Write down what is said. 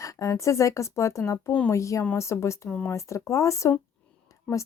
Це зайка сплетена по моєму особистому майстер-класу.